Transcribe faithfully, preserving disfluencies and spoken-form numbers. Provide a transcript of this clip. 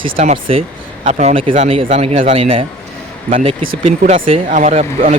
System আছে, আপনারা অনেকে জানি জানেন কিনা জানি না, মানে কিছু পিনকোড আছে। আমার অনেক।